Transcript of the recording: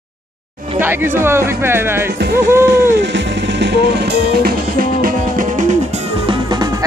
Kijk eens hoe hoog ik ben, hé. Woehoe.